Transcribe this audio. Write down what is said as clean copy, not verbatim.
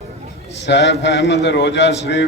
Saif Ahmad Roza Sharif.